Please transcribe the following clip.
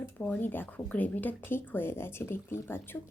পরই দেখো গ্রেভিটা ঠিক হয়ে গেছে, দেখতেই পাচ্ছ।